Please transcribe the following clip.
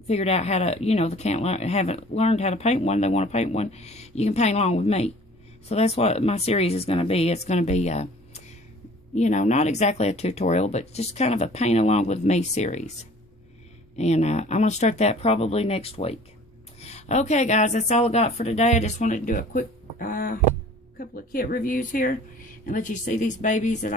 figured out how to, you know, they haven't learned how to paint one, they want to paint one, you can paint along with me. So that's what my series is going to be. It's going to be, you know, not exactly a tutorial, but just kind of a paint along with me series. And I'm going to start that probably next week. Okay, guys, that's all I got for today. I just wanted to do a quick couple of kit reviews here and let you see these babies that